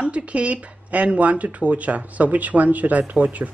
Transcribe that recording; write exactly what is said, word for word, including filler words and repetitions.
One to keep and one to torture. So which one should I torture?